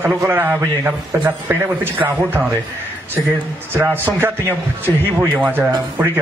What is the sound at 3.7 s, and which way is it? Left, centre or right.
A man's voice, right.